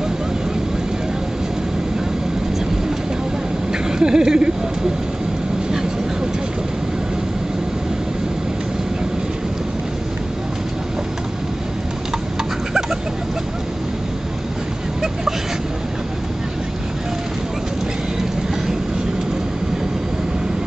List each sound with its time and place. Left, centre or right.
4.0 s speech: centre